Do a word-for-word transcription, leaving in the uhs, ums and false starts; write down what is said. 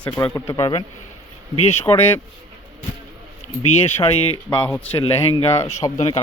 ক্রয় করতে পারবেন। বিশেষ করে বিয়ের শাড়ি বা হচ্ছে লেহেঙ্গা, সব ধরনের।